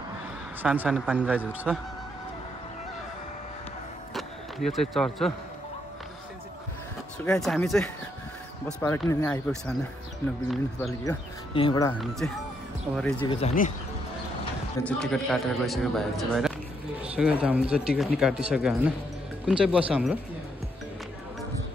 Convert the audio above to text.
सानो सानो पानी जहाजहरू छ। यो चाहिँ चर्च हो। सो गाइस, हामी चाहिँ बस पार्किङ नै आइपुग्छ होइन, लुम्बिनी नगरपालिका। यहीँबाट हामी चाहिँ अब रेजीको जाने। यो चाहिँ टिकट काटेर गइसक्यो भाइहरू चाहिँ बाहिर। सो गाइस, हामीले चाहिँ टिकट नि काटिसक्यो होइन। कुन चाहिँ बस हाम्रो?